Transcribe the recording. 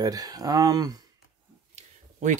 Good. We